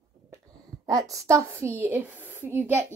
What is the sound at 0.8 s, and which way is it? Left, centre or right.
A woman's voice, right.